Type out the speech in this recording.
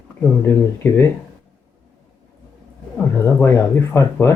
Gördüğünüz gibi arada bayağı bir fark var.